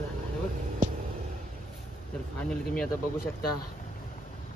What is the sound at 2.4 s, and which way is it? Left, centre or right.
Speech, centre.